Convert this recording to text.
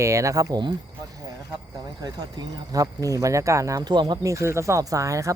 นะครับผม ทอดแห่นะครับ แต่ไม่เคยทอดทิ้งครับ ครับนี่บรรยากาศน้ำท่วมครับนี่คือกระสอบทรายนะครับ